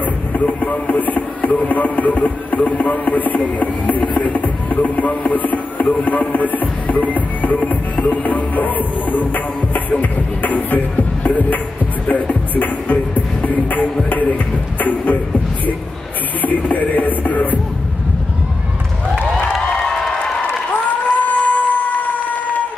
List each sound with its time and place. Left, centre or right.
0.0 s speech: left
9.8 s music: left
14.0 s a sound: left
14.8 s speech: left
16.3 s music: left
19.9 s crowd: centre
21.2 s a sound: left